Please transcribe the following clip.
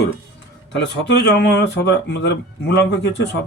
তাহলে 17 জন্ম, তাহলে মূলাঙ্ক কী হচ্ছে?